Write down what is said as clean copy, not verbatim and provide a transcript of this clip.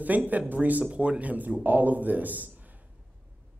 Think that Bree supported him through all of this.